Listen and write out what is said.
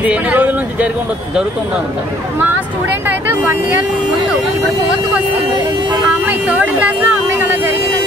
ఇది ఎన్ని రోజుల నుంచి జరుగుతుందా? మా స్టూడెంట్ అయితే 1 year ముందు, ఇప్పుడు 4th వస్తుంది. ఆ అమ్మాయి 3rd క్లాస్లో ఆ అమ్మాయికి అలా జరిగిందని.